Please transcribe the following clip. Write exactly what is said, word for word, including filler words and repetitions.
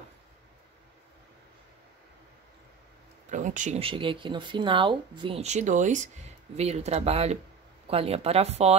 Prontinho, cheguei aqui no final, vinte e dois, viro o trabalho com a linha para fora.